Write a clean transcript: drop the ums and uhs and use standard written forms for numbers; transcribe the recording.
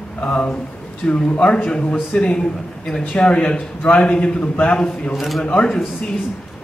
To Arjun, who was sitting in a chariot driving him to the battlefield. And when Arjun sees